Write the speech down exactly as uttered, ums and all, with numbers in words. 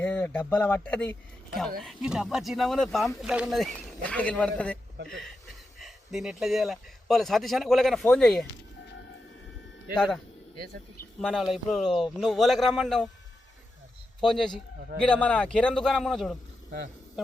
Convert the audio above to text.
ఏ డబ్బాల పట్టది. ఈ డబ్బా చిన్నగా ఉన్నది, పాము పెద్దగా ఉన్నది, ఎక్కడికి పడుతుంది? దీన్ని ఎట్లా చేయాలి? వాళ్ళు సతీష్ అన్న వాళ్ళకైనా ఫోన్ చెయ్యి దాదా. మన వాళ్ళు ఇప్పుడు నువ్వు ఓలకి రమ్మంటావు ఫోన్ చేసి. గిడ మన కిరణ్ దుకాణం ఉన్న చూడు.